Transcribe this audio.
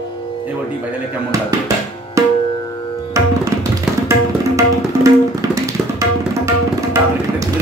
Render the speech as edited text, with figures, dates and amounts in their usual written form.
এই বলটি বাজালে কেমন লাগবে?